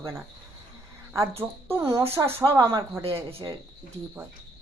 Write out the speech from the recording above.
না। আর যত মশা সব আমার ঘরে এসে ঢিপ হয়।